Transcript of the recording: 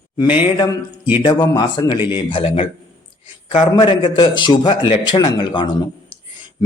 മേടം ഇടവം മാസങ്ങളിലെ ഫലങ്ങൾ. കർമ്മരംഗത്ത് ശുഭലക്ഷണങ്ങൾ കാണുന്നു.